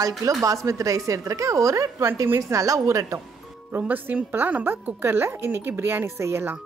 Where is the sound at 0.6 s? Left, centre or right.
Right.